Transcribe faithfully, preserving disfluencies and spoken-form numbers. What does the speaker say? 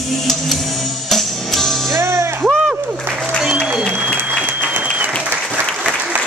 Yeah! Woo! Thank you.